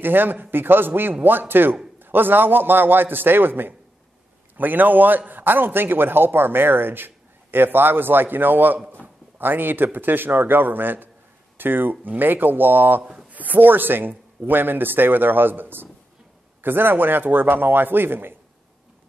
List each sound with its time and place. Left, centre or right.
0.0 s speech: right
9.0 s a sound: right
9.9 s speech: right